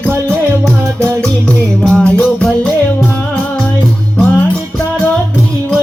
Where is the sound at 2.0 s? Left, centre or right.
Centre.